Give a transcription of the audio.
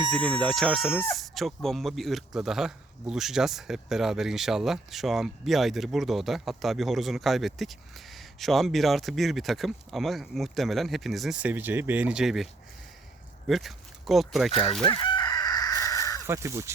Zilini de açarsanız çok bomba bir ırkla daha buluşacağız hep beraber inşallah. Şu an bir aydır burada o da. Hatta bir horozunu kaybettik. Şu an 1+1 bir takım ama muhtemelen hepinizin seveceği, beğeneceği bir ırk. Gold Brakel'de. Fatih.